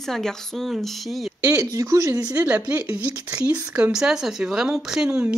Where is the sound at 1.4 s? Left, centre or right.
Right.